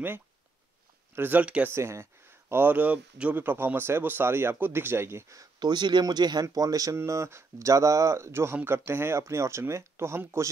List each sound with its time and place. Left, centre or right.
1.1 s speech: right
1.7 s speech: right
5.6 s speech: right
6.4 s speech: right
7.0 s speech: right